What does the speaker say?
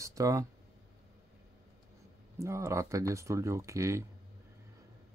Asta. Da, arată destul de ok.